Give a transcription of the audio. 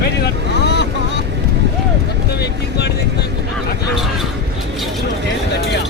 మొత్తం ఎక్కి.